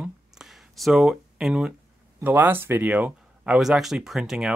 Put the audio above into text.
So in the last video, I was actually printing out